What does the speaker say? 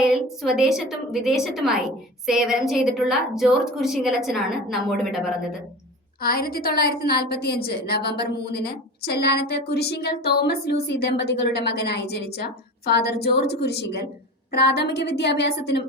സ്വദേശത്തും വിദേശത്തുമായി സേവനം ചെയ്തിട്ടുള്ള ജോർജ് കുരിശിങ്കൽ അച്ഛനാണ് നമ്മോട് വിട പറഞ്ഞത്. 1945 നവംബർ 3-ന് ചെല്ലാനത്ത് കുരിശിങ്കൽ തോമസ് ലൂസി ദമ്പതികളുടെ മകനായി ജനിച്ച ഫാദർ ജോർജ് കുരിശിങ്കൽ പ്രാഥമിക വിദ്യാഭ്യാസത്തിനും